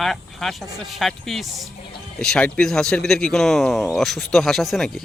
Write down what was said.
হাঁস আছে 60 পিস। এই 60 পিস হাঁসের ভিতরে কি কোনো অসুস্থ হাঁস আছে নাকি?